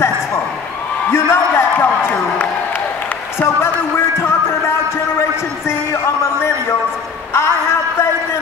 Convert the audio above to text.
Successful. You know that, don't you? So whether we're talking about Generation Z or millennials, I have faith in